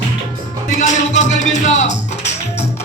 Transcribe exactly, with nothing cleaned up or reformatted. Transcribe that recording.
గట్టిగానే ముఖం కనిపిద్దాం.